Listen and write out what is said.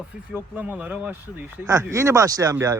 Hafif yoklamalara başladı işte. Heh, yeni başlayan bir hayvan.